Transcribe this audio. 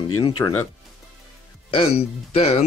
The internet. And then